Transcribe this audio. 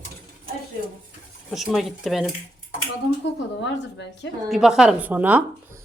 Her şey olur. Hoşuma gitti benim. Madame Coco da vardır belki. Bir bakarım sonra.